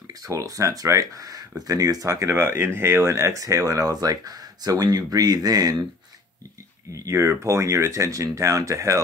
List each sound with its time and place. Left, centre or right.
0.3 s speech: right
6.9 s speech: right